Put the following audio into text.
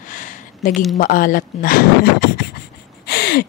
Naging maalat na.